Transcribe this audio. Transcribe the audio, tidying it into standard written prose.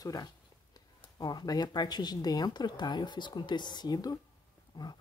Costurar. Ó, daí a parte de dentro, tá? Eu fiz com tecido, ó.